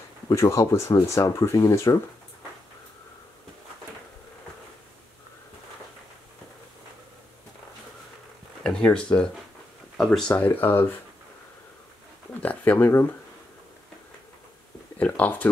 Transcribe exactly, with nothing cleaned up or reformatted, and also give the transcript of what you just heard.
which will help with some of the soundproofing in this room. And here's the other side of that family room. And off to